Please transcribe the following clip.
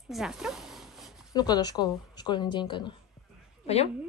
Завтра. Ну, когда школу, школьный день когда. Пойдем?